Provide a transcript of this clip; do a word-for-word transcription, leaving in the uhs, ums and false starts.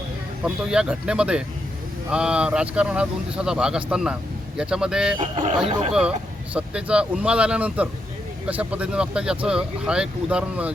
परंतु या घटनेमध्ये आ, राजकारण हा दोन दिवसाचा भाग असताना याच्यामध्ये काही लोक सत्तेचा उन्माद आल्यानंतर कशा पद्धतीने वागतात याचं हा एक उदाहरण.